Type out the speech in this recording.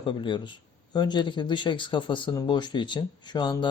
Yapabiliyoruz. Öncelikle dış aks kafasının boşluğu için şu anda.